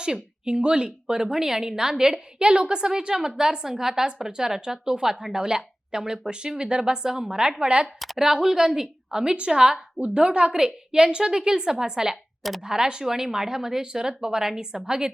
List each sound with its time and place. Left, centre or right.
0.0 s a woman's voice: centre
8.2 s a woman's voice: centre